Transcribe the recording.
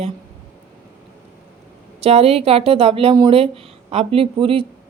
चारही काठं दाबल्यामुळे आपली पुरी.